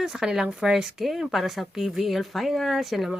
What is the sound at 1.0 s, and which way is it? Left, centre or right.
A woman's voice, centre.